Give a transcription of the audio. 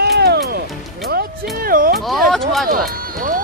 그렇지. 오케이. 좋아, 좋아.